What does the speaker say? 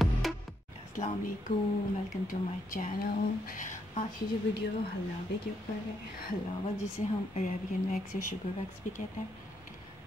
अस्सलाम वालेकुम, welcome to my channel. आज की जो वीडियो है हलावे के ऊपर है। हलावा जिसे हम अरेबियन वैक्स या शुगर वैक्स भी कहते हैं।